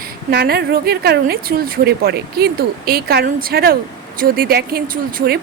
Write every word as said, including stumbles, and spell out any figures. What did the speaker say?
নানা রোগের কারণে চুল ঝরে পড়ে, কিন্তু এই কারণ ছাড়াও যদি দেখেন চুল ঝরে।